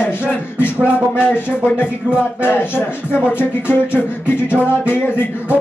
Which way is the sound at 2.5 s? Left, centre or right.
Left.